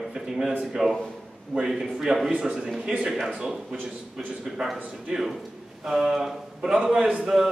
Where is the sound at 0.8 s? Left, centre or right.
Centre.